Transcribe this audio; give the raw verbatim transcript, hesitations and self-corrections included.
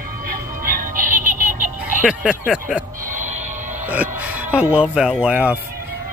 I love that laugh.